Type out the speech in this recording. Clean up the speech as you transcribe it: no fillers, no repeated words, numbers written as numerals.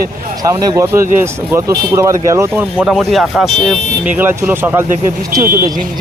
সামনে গত শুক্রবার গেল, তোমার মোটামুটি আকাশে মেঘলা ছিল, সকাল থেকে বৃষ্টি হয়েছিল ঝিমঝিম।